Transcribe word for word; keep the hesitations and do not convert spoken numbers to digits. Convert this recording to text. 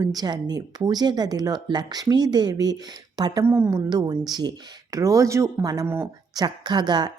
కుంచాన్ని పూజ గదిలో లక్ష్మీదేవి పటము ముందు ఉంచి రోజు మనము చక్కగా.